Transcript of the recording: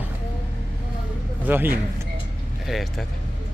Az a hint. Érted?